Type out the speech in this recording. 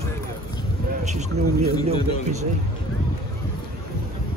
Which is normally a little bit busy.